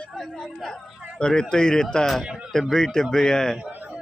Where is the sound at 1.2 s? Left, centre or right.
Centre.